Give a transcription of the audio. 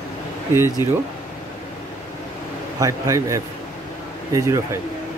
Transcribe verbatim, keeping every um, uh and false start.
A zero five five F A zero five.